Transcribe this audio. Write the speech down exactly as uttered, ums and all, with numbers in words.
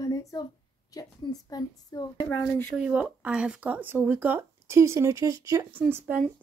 And it's of Jeppson Spence. So around and show you what I have got. So we've got two signatures, Jepson Spence.